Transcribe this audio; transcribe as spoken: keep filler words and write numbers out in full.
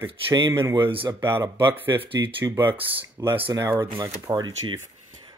The Chainman was about a buck fifty, two bucks less an hour than like a Party Chief.